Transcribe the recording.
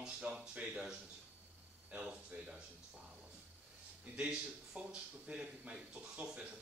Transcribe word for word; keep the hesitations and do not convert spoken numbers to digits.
Amsterdam tweeduizend elf, tweeduizend twaalf. In deze foto's beperk ik mij tot grofweg het